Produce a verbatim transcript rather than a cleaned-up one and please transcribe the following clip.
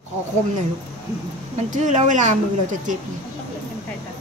ขอคมหน่อยลูก มันทื่อแล้วเวลามือเราจะเจ็บไง เป็นไก่ตัด